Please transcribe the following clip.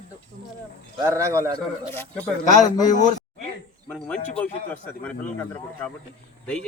కాదు, మీ ఊరు. మనకు మంచి భవిష్యత్తు వస్తుంది మన పిల్లలకి అందరూ కూడా. కాబట్టి దయచేసి.